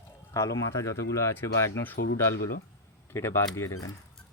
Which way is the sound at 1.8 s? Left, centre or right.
Left.